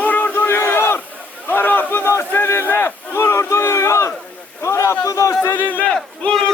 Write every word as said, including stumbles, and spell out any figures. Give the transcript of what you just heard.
Gurur duyuyor. Karapınar seninle gurur duyuyor. Karapınar seninle gurur.